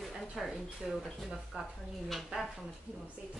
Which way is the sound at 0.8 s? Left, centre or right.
Centre.